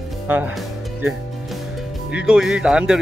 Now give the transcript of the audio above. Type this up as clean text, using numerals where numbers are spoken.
아, 이제 일도 일 나름대로.